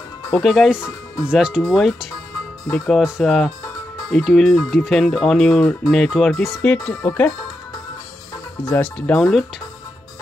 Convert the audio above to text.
Okay guys, just wait, because it will depend on your network speed. Okay, just download.